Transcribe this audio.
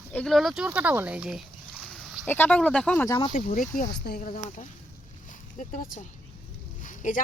এগুলো হলো চোর কাটা বলে। এই যে এই কাটাগুলো দেখো, আমার জামাতে ভরে কি অবস্থা হয়ে গেল জামাটা, দেখতে পাচ্ছ? এই।